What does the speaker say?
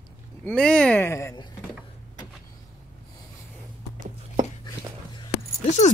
Man. This is